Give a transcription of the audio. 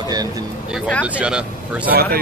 Can you hold this, Jenna, for a second?